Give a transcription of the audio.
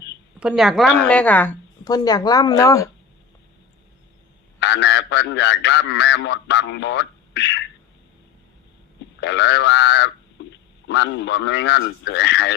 เพิ่นอยากลำแหมค่ะ เพิ่นอยากลำเนาะ อันนี้เพิ่นอยากลำแม่มดบังบด ก็เลยว่ามันบ่มีเงินสิให้